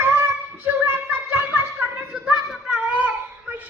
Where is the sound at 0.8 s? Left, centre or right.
Right.